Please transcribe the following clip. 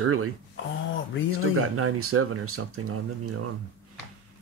Early. Oh, really? Still got 97 or something on them, you know. And